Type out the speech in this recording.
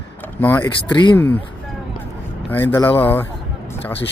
Mga extreme. Ayun dalawa oh. Tsaka si